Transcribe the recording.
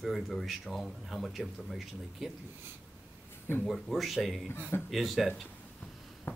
Very, very strong on how much information they give you. And what we're saying is that.